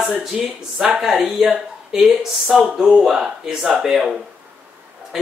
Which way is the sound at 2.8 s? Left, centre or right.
Centre.